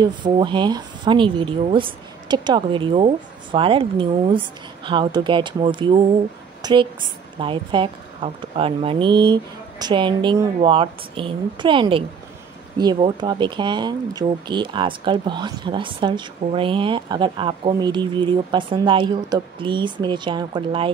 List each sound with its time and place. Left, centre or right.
0.0 s a woman's voice: centre